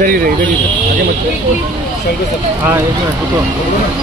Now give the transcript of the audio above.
इधर ही रहे, इधर ही रहे, आगे मत। शंकर सर। हाँ, एक मिनट रुको।